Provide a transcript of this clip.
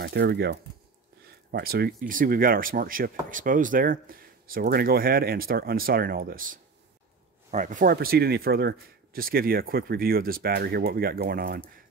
All right, there we go. All right, so you can see we've got our SmartChip exposed there. So we're gonna go ahead and start unsoldering all this. All right, before I proceed any further, just give you a quick review of this battery here, what we got going on.